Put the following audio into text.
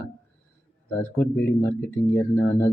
રાજકોટ બેડી marketing યાર્ડના અનાજ.